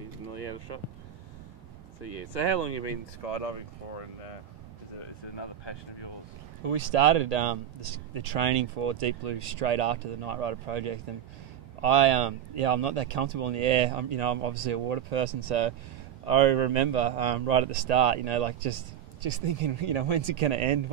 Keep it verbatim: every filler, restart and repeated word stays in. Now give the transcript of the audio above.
Nearly out of shot. So yeah, so how long have you been skydiving for, and uh, is it, is it another passion of yours? Well, we started um, the, the training for Deep Blue straight after the Nightrider project, and I, um, yeah, I'm not that comfortable in the air. I'm, you know, I'm obviously a water person, so I remember um, right at the start, you know, like just, just thinking, you know, when's it gonna end?